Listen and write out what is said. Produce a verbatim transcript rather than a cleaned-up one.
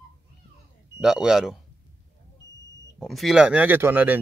That way I do. But I feel like me I get one of them.